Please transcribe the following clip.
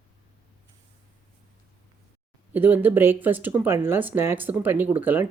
இது வந்து பிரேக்ஃபாஸ்ட்டுக்கும் பண்ணலாம், ஸ்நாக்ஸுக்கும் பண்ணி கொடுக்கலாம்.